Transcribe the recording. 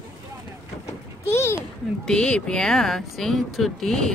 Deep. Deep, yeah. See, too deep.